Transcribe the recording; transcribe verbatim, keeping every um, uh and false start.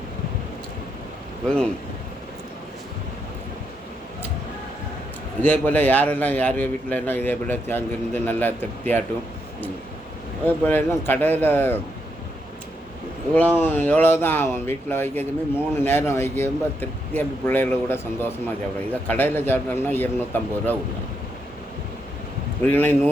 போதும். இதே போல் யாரெல்லாம் யார் வீட்டில் எல்லாம் இதே போல் சேர்ந்துருந்து நல்லா திருப்தியாட்டும். அதே போல் எல்லாம் கடையில் இவ்வளோ எவ்வளோ தான் ஆகும். வீட்டில் வைக்கிறதுமே மூணு நேரம் வைக்கிறப்ப திருப்தியாக பிள்ளைகளை கூட சந்தோஷமாக சாப்பிடுவோம். இதை கடையில் சாப்பிட்டோம்னா இருநூற்றம்பது ரூபா கொடுக்கணும். இல்லைன்னா நூறு.